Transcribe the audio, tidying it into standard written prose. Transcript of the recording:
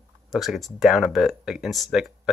Looks like it's down a bit, like a